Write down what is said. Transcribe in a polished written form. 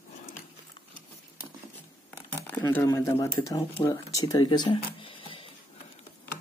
Calendar मैं दबा देता हूँ पूरा अच्छी तरीके से।